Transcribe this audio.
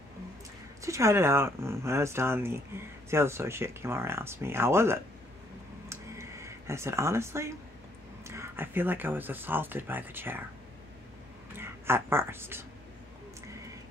So I tried it out, and when I was done, the sales associate came over and asked me, how was it? And I said, honestly, I feel like I was assaulted by the chair at first.